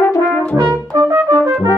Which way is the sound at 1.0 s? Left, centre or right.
Right.